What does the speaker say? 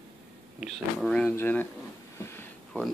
You see my runes in it. If it wasn't